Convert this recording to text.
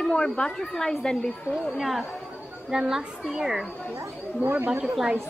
More butterflies than before, no, than last year. More butterflies.